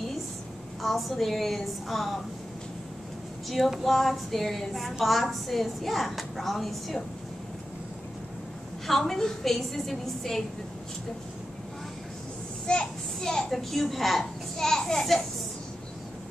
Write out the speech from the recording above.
Also, there is geoblocks, there is boxes, yeah, brownies too. How many faces did we say Six. The cube had? Six. Six.